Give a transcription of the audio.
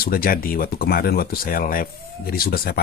Sudah jadi waktu kemarin waktu saya live, jadi sudah saya.